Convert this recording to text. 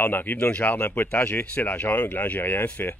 On arrive dans le jardin potager, c'est la jungle, hein, j'ai rien fait.